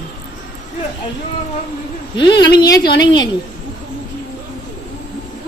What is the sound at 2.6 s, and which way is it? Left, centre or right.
Speech, centre.